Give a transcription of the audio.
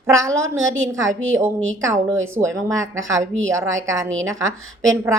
พระลอดเนื้อดินค่ะพี่องค์นี้เก่าเลยสวยมากๆนะคะพี่รายการนี้นะคะ เป็นพระ